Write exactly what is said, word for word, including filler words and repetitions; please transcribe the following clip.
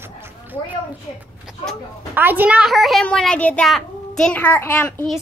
Oreo and Chip. Chip dog. I did not hurt him when I did that. Didn't hurt him. He's